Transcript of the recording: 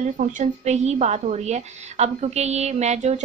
Functions पे ही बात हो रही है। अब क्योंकि ये मैं जो